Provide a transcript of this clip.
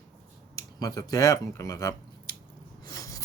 มาแซ่บๆ กันนะครับ